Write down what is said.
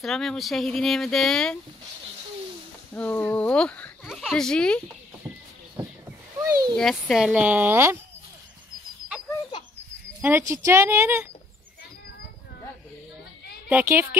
سلام يا مشاهدين يا مدن. اوه تجي يا سلام. أنا تشيتشاني أنا تا كيف.